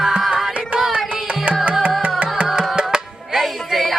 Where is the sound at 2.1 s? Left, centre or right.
Right.